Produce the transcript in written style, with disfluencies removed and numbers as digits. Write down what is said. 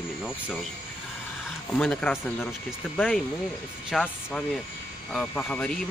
Но все же. Мы на красной дорожке СТБ, и мы сейчас с вами поговорим.